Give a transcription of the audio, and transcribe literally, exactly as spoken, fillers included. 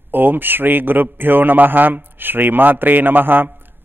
ஓம் ஸ்ரீ குருப்யோ நமஹ. ஸ்ரீமாத்ரே நமஹ.